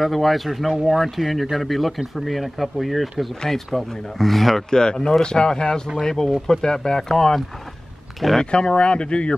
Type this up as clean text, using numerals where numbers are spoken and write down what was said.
Otherwise, there's no warranty and you're going to be looking for me in a couple of years because the paint's bubbling up. Okay. Notice how it has the label. We'll put that back on. When we come around to do your